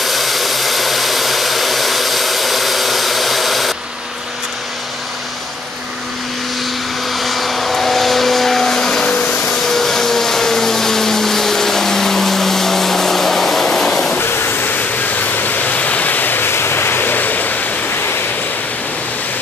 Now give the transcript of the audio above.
(no speech)